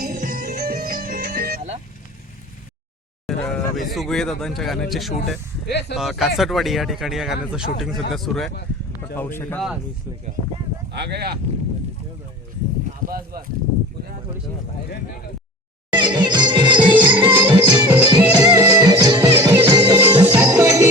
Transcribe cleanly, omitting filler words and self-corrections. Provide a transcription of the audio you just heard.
तर वेसू गुये दादांच्या गाण्याचे शूट आहे. कासटवाडी या ठिकाणी या गाण्याचं शूटिंग सध्या सुरू आहे, आपण पाहू शकाल. बस बस, उद्या थोडीशी बाहेर.